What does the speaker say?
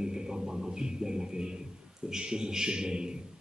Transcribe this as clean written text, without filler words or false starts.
Minket abban, hogy gyermekeink és közösségeink.